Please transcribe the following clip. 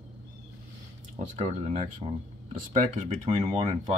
Let's go to the next one. The spec is between 1 and 5.